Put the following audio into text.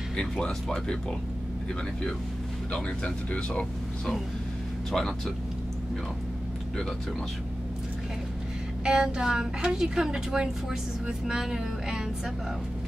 Influenced by people, even if you don't intend to do so. So try not to, you know, do that too much. Okay. And how did you come to join forces with Manu and Seppo?